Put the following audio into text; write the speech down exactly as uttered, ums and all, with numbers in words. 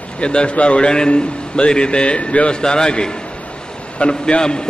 એ દસ બાર હોડિયાની બધી રીતે વ્યવસ્થા રાખી અને ત્યાં.